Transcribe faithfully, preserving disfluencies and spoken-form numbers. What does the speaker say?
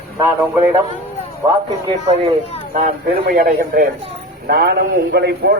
நான் உங்களிடம் வாக்கு கேட்பதில் நான் பெருமை அடைகின்றேன். நானும் உங்களைப் போல்.